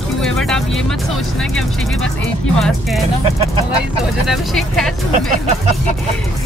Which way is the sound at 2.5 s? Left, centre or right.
Centre.